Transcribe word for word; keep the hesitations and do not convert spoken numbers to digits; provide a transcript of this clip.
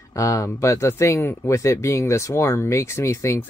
Um, but the thing with it being this warm makes me think